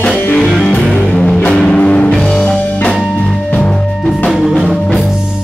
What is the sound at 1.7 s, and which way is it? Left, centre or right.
Music, left.